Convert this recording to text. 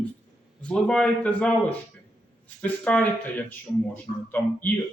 Зливаєте залишки, стискаєте, якщо можна, там, і.